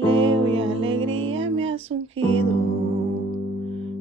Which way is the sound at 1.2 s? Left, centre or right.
Right.